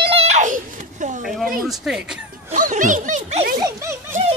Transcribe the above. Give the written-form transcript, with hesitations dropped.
Anyone want a stick? Oh, me.